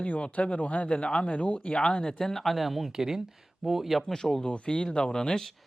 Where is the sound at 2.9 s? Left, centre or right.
Centre.